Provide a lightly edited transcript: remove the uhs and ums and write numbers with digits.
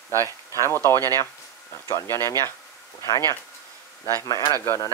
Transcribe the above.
Đây, Thái Moto nha anh em. Chuẩn cho anh em nha, của Thái nha. Đây, mã là GN5.